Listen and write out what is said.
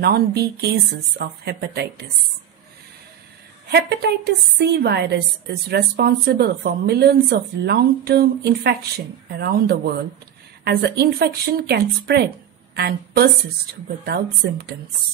Non-B cases of hepatitis. Hepatitis C virus is responsible for millions of long-term infection around the world, as the infection can spread and persist without symptoms.